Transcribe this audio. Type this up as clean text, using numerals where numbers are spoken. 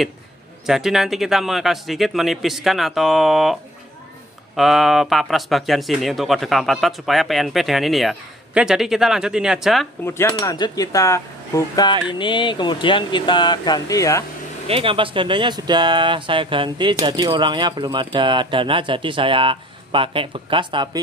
Jadi nanti kita mengakal sedikit, menipiskan atau papras bagian sini untuk kode K44 supaya PNP dengan ini ya. Oke, jadi kita lanjut ini aja. Kemudian lanjut kita buka ini, kemudian kita ganti ya. Oke, kampas gandanya sudah saya ganti. Jadi orangnya belum ada dana, jadi saya pakai bekas, tapi